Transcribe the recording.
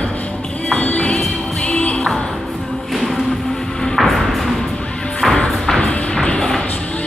Clearly we are through. Tell me the truth.